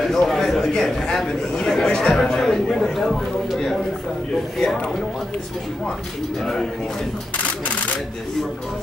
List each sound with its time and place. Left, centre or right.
0.0 s speech: centre
6.4 s speech: centre
7.3 s single-lens reflex camera: left